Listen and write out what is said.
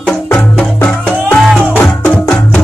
(no speech)